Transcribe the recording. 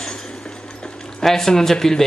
Adesso non c'è più il